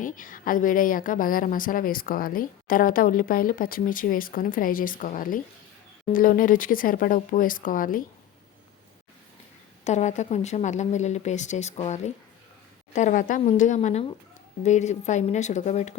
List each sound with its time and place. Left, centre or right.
0.0 s a woman's voice: left
9.8 s speech: left